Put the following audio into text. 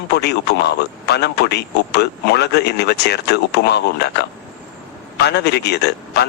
പൊടി ഉപ്പുമാവ്. പനംപൊടി, ഉപ്പ്, മുളക് എന്നിവ ചേർത്ത് ഉപ്പുമാവ് ഉണ്ടാക്കാം. പന വിരകിയത്. പന.